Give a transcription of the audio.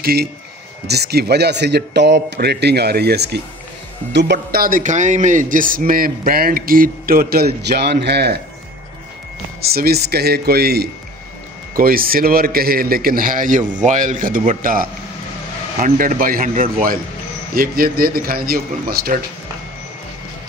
की, जिसकी वजह से ये टॉप रेटिंग आ रही है इसकी। दुपट्टा दिखाएं में जिसमें ब्रांड की टोटल जान है। स्विस कहे कोई, कोई सिल्वर कहे, लेकिन है ये वॉयल का दुपट्टा, 100 बाई 100 वॉयल। एक ये दे दिखाएं जी ऊपर मस्टर्ड।